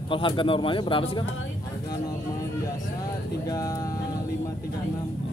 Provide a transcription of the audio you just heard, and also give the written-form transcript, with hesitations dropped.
Kalau harga normalnya berapa sih, Kang? Harga normal biasa 35 36.